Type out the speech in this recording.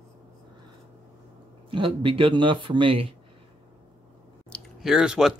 That'd be good enough for me. Here's what